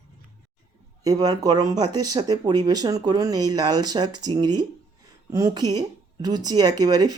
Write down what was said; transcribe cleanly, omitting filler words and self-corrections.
এবার গরম ভাতের সাথে পরিবেশন করুন এই লাল শাক চিংড়ি। মুখে রুচি একেবারে।